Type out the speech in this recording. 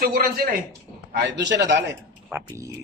Suguran sila eh. Ay, doon siya nadali. Papi.